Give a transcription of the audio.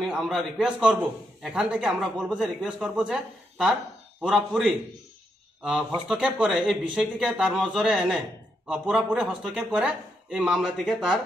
আমরা রিকোয়েস্ট করব, এখান থেকে আমরা বলবো যে রিকোয়েস্ট করব যে তার পুরোপুরি হস্তক্ষেপ করে এই বিষয়টিকে তার নজরে এনে পুরোপুরি হস্তক্ষেপ করে এই মামলাটিকে তার।